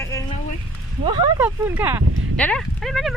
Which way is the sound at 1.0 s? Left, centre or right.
Centre.